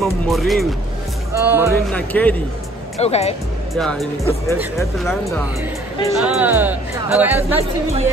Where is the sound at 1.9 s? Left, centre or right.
Centre.